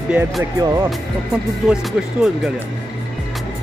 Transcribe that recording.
Bebes aqui, ó. Ó quanto doce gostoso, galera.